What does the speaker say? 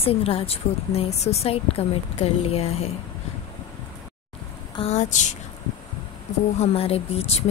सिंह राजपूत ने suicide commit कर लिया है। आज वो हमारे बीच में।